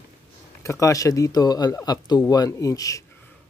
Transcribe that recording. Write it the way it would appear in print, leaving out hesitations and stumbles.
Kakasya dito up to 1 inch.